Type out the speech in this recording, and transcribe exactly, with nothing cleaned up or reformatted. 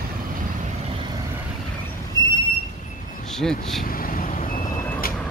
Gente.